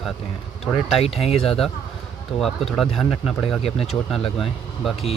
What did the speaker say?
दिखाते हैं। थोड़े टाइट हैं ये ज़्यादा, तो आपको थोड़ा ध्यान रखना पड़ेगा कि अपने चोट ना लगवाएं। बाकी।